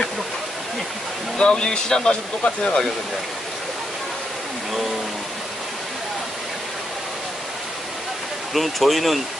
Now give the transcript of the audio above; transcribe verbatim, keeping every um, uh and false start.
그 아버지 시장 가셔도 똑같아요, 가격은요. 어. 그럼 저희는.